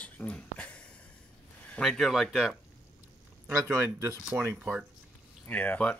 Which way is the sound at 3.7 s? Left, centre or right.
Right.